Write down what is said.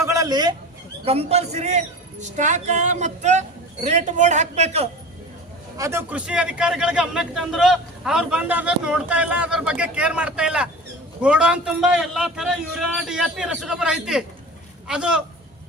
ಗಳಲ್ಲಿ compulsory stock ಮತ್ತು rate board ಹಾಕ್ಬೇಕು. ಅದು ಕೃಷಿ ಅಧಿಕಾರಿಗಳಿಗೆ ಗಮನಕ್ಕೆ ತಂದ್ರು. ಅವ್ರು ಬಂದು ಅದನ್ನ ನೋಡ್ತಾ ಇಲ್ಲ, ಅದ್ರ ಬಗ್ಗೆ ಕೇರ್ ಮಾಡ್ತಾ ಇಲ್ಲ. ಗೋಡೌನ್ ತುಂಬಾ ಎಲ್ಲಾ ತರ ಯೂರಿಯಾ, DAP, ರಸಗೊಬ್ಬರ ಐತಿ ಅದು.